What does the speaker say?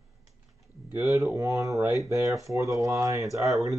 Good one right there for the Lions. All right, we're going to